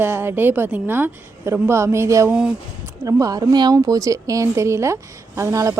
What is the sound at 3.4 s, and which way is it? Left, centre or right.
Speech, right.